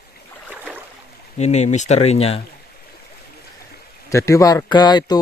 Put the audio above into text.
Ini misterinya. Jadi warga itu